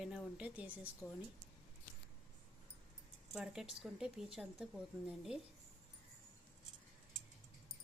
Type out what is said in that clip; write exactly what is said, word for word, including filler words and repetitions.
ఏమైనా ఉంటే తీసేసుకొని వడకెట్టుకుంటే పీచు అంతా పోతుందండి.